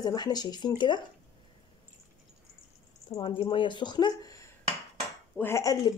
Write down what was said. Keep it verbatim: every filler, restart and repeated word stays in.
زي ما إحنا شايفين كده. طبعا دي مية سخنة، وهقلب.